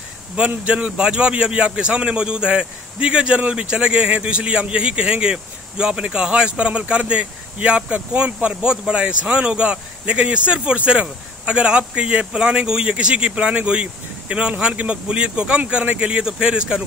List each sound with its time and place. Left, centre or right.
0.4 s a man's voice: right
15.8 s speech: right
16.1 s speech: centre